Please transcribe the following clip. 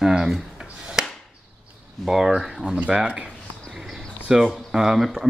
bar on the back. So I'm